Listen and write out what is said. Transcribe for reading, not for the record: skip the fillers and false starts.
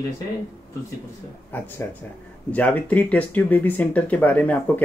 जिले से, तुलसीपुर से। अच्छा, Javitri test tube baby centre के बारे में आपको